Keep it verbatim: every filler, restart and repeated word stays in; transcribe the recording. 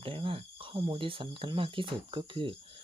ได้ว่าข้อมูลที่ซ้ำกันมากที่สุดก็คือ